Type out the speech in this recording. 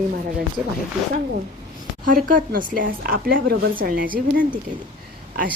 महाराजांची माहिती सांगून हरकत नसल्यास आपल्याबरोबर चलण्याची विनंती केली.